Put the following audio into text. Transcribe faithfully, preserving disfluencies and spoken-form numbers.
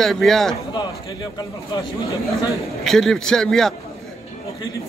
تسعمية. كاين اللي أقل من حداش شوية. كاين اللي ب تسعمية. وكاين اللي.